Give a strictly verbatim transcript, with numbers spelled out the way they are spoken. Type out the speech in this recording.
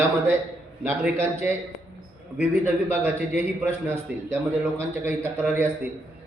यामध्ये नागरिकांचे विविध विभागाचे जेही प्रश्न असतील, त्यामध्ये लोकांच्या काही तक्रारी असतील.